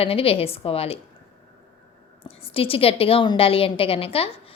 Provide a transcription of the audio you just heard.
అనేది వేసేసుకోవాలి. స్టిచ్ గట్టిగా ఉండాలి అంటే కనుక.